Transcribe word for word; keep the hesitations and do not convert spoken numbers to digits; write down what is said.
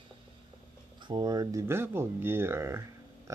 For the bevel gear,